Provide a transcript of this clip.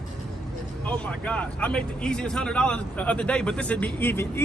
Oh my gosh, I made the easiest $100 the other day, but this would be even